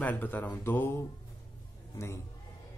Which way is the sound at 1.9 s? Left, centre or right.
Left.